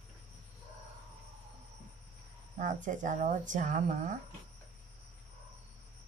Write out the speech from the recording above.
နောက်ချက်ကြတော့ဂျားမှာ။